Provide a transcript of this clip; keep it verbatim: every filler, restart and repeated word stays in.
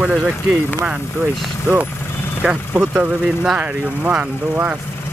Olhas aqui, mano, isto, que a puta de binário, mano, do aço.